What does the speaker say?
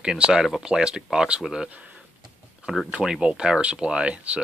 Inside of a plastic box with a 120 volt power supply.